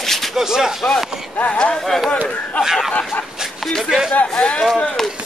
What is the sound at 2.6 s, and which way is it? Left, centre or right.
A man's voice, centre.